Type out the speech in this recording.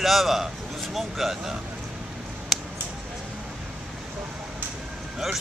Լավ է, հուզմունք ա դա։